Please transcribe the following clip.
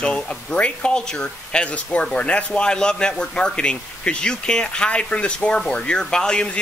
So a great culture has a scoreboard, and that's why I love network marketing, because you can't hide from the scoreboard. Your volume's